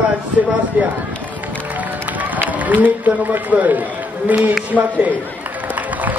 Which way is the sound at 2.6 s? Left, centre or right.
Right.